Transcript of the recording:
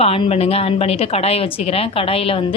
On பண்ணுங்கள். On பண்ணிவிட்டு கடாய் வச்சுக்கிறேன். கடாயில் வந்து